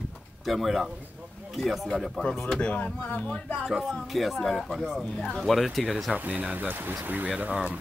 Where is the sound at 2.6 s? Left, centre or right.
Left.